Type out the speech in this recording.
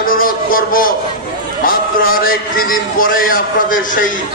অনুরোধ করব, মাত্র আর একটি দিন পরেই আপনাদের সেই।